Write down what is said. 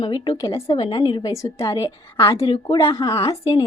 ಶ್ರಮವಿಟ್ಟು ಕೆಲಸವನ್ನು ನಿರ್ವಹಿಸುತ್ತಾರೆ. ಆದರೂ ಕೂಡ ಆ ಆಸೆ.